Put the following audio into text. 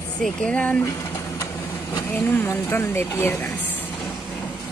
Se quedan en un montón de piedras.